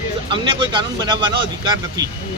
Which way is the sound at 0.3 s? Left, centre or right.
Centre.